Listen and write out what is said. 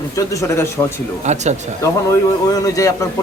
1400 টাকা শ ছিল। আচ্ছা আচ্ছা। তখন ওই অনুযায়ী আপনার।